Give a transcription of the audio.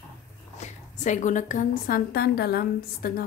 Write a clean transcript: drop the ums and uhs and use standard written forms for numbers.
Saya gunakan santan dalam setengah.